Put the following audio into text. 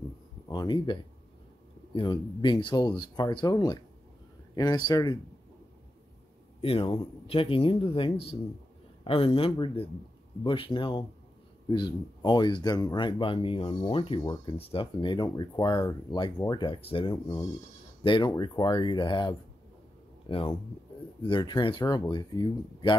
On eBay, you know, being sold as parts only. And I started, you know, checking into things, and I remembered that Bushnel, who's always done right by me on warranty work and stuff, and they don't require, like Vortex, they don't require you to have, you know, they're transferable. If you got